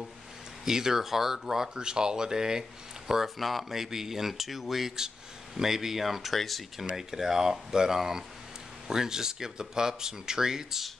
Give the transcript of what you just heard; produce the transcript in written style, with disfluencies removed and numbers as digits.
either Hardrocker's Holiday, or if not, maybe in 2 weeks, maybe Tracy can make it out. But we're going to just give the pup some treats.